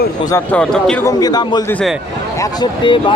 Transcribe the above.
75। তো কিরকম কি দাম বলতেছে? 61।